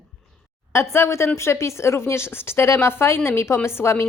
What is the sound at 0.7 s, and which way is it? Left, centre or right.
Speech, left.